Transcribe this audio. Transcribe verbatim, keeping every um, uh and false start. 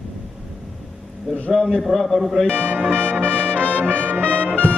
Державний прапор України.